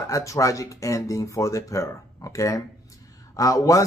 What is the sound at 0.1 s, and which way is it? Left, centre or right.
Speech, left.